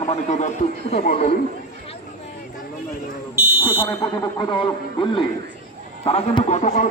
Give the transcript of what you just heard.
সম্মানিত দর্শক শ্রোতা মণ্ডলী, সেখানে প্রতিপক্ষ দল দিল্লি, তারা কিন্তু গতকাল।